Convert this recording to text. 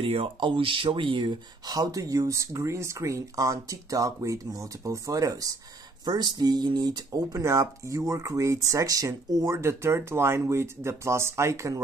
Video, I will show you how to use green screen on TikTok with multiple photos. Firstly, you need to open up your create section or the third line with the plus icon.